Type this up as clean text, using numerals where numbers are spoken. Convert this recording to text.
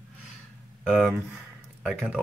I can't.